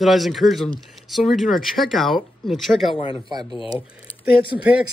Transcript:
That I was encouraged them. So we were doing our checkout, in the checkout line of Five Below. They had some packs.